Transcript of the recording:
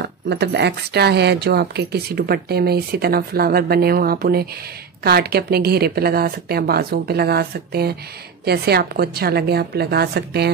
मतलब एक्स्ट्रा है जो आपके किसी दुपट्टे में इसी तरह फ्लावर बने हों, आप उन्हें काट के अपने घेरे पे लगा सकते हैं, बाजुओं पे लगा सकते हैं, जैसे आपको अच्छा लगे आप लगा सकते हैं।